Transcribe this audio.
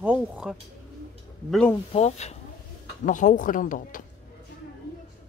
Hoge bloempot. Nog hoger dan dat.